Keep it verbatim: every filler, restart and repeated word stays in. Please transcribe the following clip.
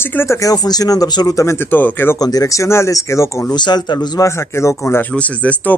Bicicleta quedó funcionando absolutamente todo, quedó con direccionales, quedó con luz alta, luz baja, quedó con las luces de stop.